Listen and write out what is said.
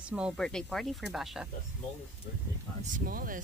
Small birthday party for Basha. The smallest birthday party. Smallest.